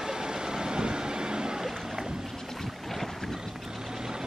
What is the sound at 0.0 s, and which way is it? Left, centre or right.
Vehicle, right.